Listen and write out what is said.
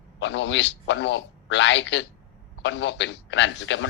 มันบ่มีมันบ่หลายคือมันบ่เป็นนั่นคือมัน